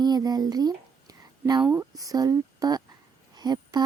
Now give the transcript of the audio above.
ಅದಲ್ರಿ, ನಾವು ಸ್ವಲ್ಪ ಹೆಪ್ಪ.